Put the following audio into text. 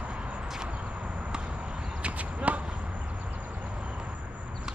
No.